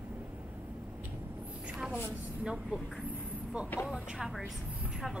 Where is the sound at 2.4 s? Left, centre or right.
Centre.